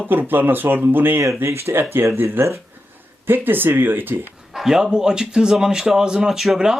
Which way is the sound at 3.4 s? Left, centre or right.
Right.